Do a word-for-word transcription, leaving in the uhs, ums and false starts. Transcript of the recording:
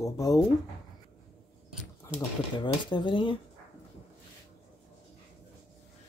A bowl. I'm gonna put the rest of it in.